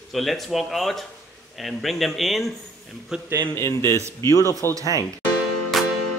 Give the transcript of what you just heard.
So let's walk out and bring them in and put them in this beautiful tank.